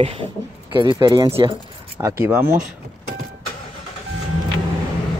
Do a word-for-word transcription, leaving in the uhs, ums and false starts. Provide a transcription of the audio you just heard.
Qué diferencia. Aquí vamos.